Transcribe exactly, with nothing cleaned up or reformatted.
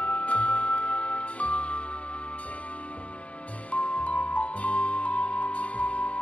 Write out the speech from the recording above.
(no speech)